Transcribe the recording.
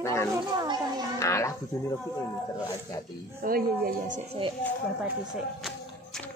Nang anu. Alah, bojone Robi ini terus jati. Oh iya, sik sik. Bapak dhisik.